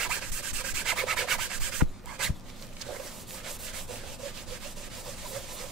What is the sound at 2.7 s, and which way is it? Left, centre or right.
Rub, right.